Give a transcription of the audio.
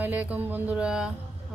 আলাইকুম বন্ধুরা।